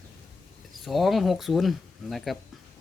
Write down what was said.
260นะครับ